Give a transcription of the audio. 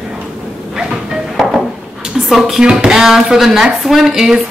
So cute. And for the next one is